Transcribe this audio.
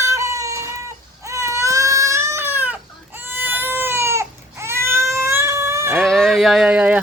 Ya, ya, ya, ya.